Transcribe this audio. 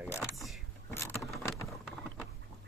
Ragazzi.